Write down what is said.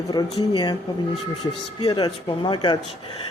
W rodzinie powinniśmy się wspierać, pomagać.